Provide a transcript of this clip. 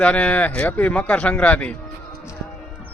અને હેપી મકર સંક્રાંતિ.